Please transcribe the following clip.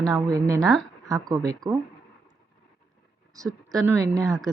ನಾವು ಎಣ್ಣೆನ ಹಾಕ್ಕೋಬೇಕು. ಸುತ್ತಲೂ ಎಣ್ಣೆ.